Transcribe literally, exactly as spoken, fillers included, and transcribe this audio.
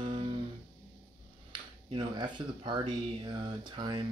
Um, you know, after the party, uh, time.